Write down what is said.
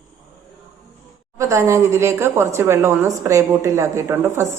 അപ്പോൾ ഞാൻ ഇതിലേക്ക് കുറച്ച് വെള്ളം ഒന്ന് സ്പ്രേ ബോട്ടിലാക്കിയിട്ടുണ്ട്. ഫസ്റ്റ്